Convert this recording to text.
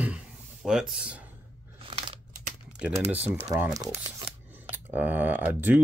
Let's get into some Chronicles. I do